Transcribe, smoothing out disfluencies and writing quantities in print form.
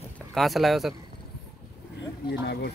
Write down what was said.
कहाँ से लाए हो सर? ये नागौर।